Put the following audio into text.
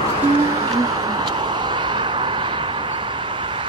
(no speech)